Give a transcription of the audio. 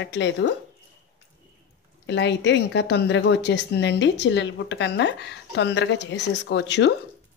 ఇలా అయితే ఇంకా తొందరగా వచ్చేస్తుందండి. చిల్లల బుట్ట కన్నా తొందరగా చేసేసుకోవచ్చు.